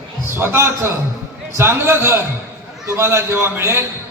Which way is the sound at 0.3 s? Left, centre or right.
Right.